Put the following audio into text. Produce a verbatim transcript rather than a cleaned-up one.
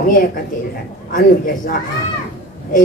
Nghe ka ti le anu ya za.